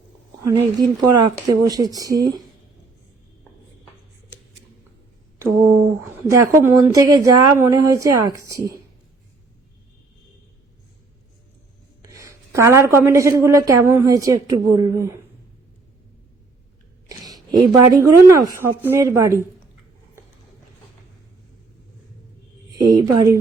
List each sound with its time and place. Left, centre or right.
1.1 s a woman's voice: centre
5.4 s a sound: centre
6.2 s a woman's voice: centre
12.0 s a woman's voice: centre
17.1 s a woman's voice: centre
22.8 s a woman's voice: centre